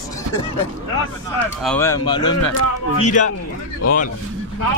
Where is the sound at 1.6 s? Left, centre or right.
Centre; by 3.3 s left.